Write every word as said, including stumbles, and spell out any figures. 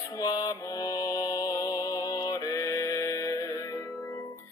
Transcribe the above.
Suo amore.